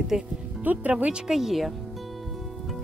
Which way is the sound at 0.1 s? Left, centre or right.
Centre.